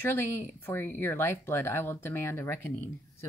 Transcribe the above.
Surely for your lifeblood I will demand a reckoning. So